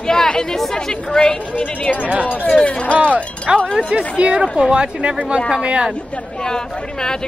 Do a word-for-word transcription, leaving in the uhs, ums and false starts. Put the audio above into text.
Yeah, and there's such a great community of people. Oh, oh, it was just beautiful watching everyone come in. Yeah, pretty magical.